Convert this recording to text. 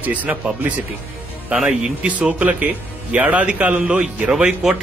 చేసిన పబ్లిసిటీ. తన ఇంటి సోకులకే ఏడాది కాలంలో 20 కోట్ల.